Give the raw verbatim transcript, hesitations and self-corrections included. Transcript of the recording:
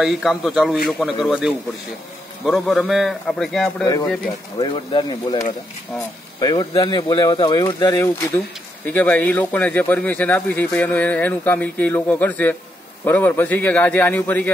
એ કામ તો ચાલુ એ લોકોને કરવા દેવું પડશે, બરોબર? અમે આપણે ક્યાં આપણે વહીવટદારને બોલાવ્યા હતા. હા, વહીવટદારને બોલાવ્યા હતા. વહીવટદારે એવું કીધું કે ભાઈ, એ લોકોને જે પરમિશન આપી છે એનું એનું કામ એ કે એ લોકો કરશે, બરોબર? પછી કે આજે આની ઉપર કે.